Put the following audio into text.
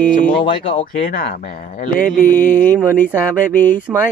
ឈ្មោះไว้ก็โอเคนะแหม Baby Monisa baby smile.